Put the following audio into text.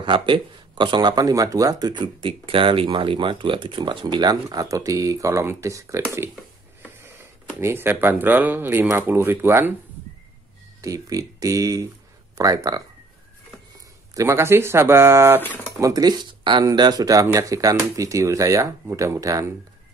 HP 0852 7355 2749 atau di kolom deskripsi. Ini saya bandrol 50 ribuan DVD writer. Terima kasih sahabat Muntilis, Anda sudah menyaksikan video saya. Mudah-mudahan